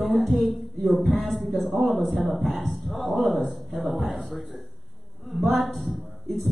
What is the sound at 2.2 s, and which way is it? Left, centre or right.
Speech, right.